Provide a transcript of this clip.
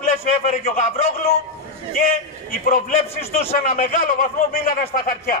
Πλαίσιο έφερε και ο Γαβρόγλου και οι προβλέψεις τους σε ένα μεγάλο βαθμό μείνανε στα χαρτιά.